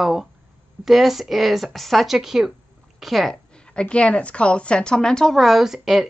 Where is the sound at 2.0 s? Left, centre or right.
Centre.